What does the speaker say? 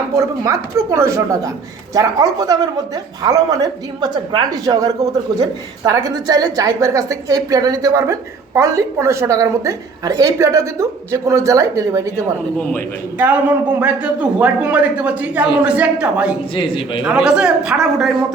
পড়বে মাত্র 1500 টাকা। যারা অল্প দামের মধ্যে ভালো মানের ডিম বাচ্চা গ্যারান্টি সহকারে কবুতর খোঁজেন, তারা কিন্তু চাইলে জাহিদ ভাইয়ের কাছ থেকে এই পেয়ারটা নিতে পারবেন অনলি 1500 টাকার মধ্যে। আর এই পেয়ারটাও কিন্তু যে কোনো জেলায় ডেলিভারি নিতে পারবেন। বোম্বাই ভাই। অ্যালমন্ড বোম্বাই, একটা তো হোয়াইট বোম্বাই দেখতে পাচ্ছি, অ্যালমন্ড হচ্ছে একটা ভাই। জি জি ভাই। আমার কাছে ফাটা ফুটার মতো।